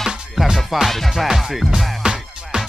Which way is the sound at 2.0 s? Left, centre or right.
Right.